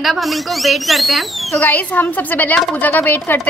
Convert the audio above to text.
अब हम इनको वेट करते हैं। तो गाइस हम सबसे पहले अब पूजा का वेट करते।